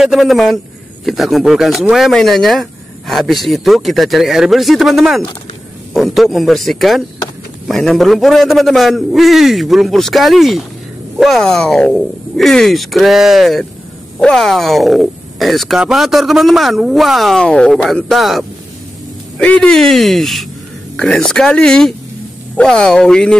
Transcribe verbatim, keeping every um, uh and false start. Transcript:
Teman-teman, kita kumpulkan semua ya mainannya. Habis itu kita cari air bersih teman-teman, untuk membersihkan mainan berlumpurnya teman-teman. Wih, berlumpur sekali. Wow, wih, keren. Wow, eskavator teman-teman. Wow, mantap. Widih, keren sekali. Wow, ini.